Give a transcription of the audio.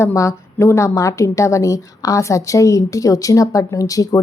అమ్మా నువ్వు నా మాట వింటావని. ఆ సత్య ఈ ఇంటికి వచ్చినప్పటి నుంచి కూడా.